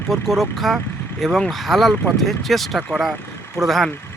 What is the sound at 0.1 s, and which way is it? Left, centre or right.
Speech, centre.